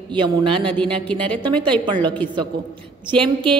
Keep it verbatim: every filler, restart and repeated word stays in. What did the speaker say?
યમુના નદીના કિનારે, તમે કંઈ પણ લખી શકો. જેમ કે.